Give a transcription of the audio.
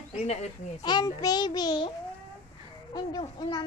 And baby. And yung ina.